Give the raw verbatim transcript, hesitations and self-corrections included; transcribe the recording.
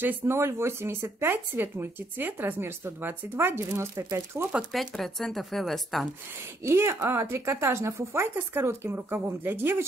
шесть ноль восемьдесят пять, цвет мультицвет, размер сто двадцать два, девяносто пять хлопок, пять процентов эластан. И а, трикотажная фуфайка с коротким рукавом для девочек.